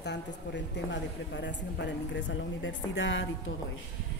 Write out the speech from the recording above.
Por el tema de preparación para el ingreso a la universidad y todo ello.